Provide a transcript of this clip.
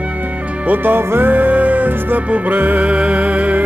ou talvez da pobreza.